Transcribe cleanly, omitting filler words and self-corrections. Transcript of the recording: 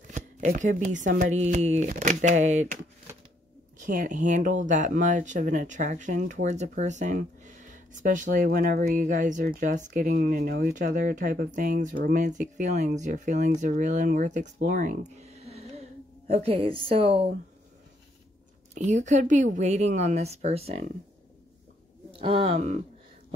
It could be somebody that can't handle that much of an attraction towards a person, especially whenever you guys are just getting to know each other type of things. Romantic feelings, your feelings are real and worth exploring. Okay, so you could be waiting on this person.